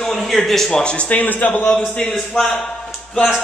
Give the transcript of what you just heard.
Going here, dishwasher, stainless double oven, stainless flat, glass.